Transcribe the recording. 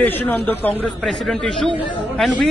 On the Congress president issue, and we